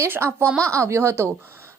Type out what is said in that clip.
આપવામાં આવ્યો હતો.